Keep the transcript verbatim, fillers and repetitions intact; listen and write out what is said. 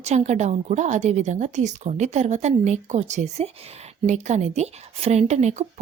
చంక డౌన్ కూడా అదే విధంగా తీసుకోండి. తర్వాత నెక్ వచ్చేసి నెక్ అనేది ఫ్రంట్ నెక్.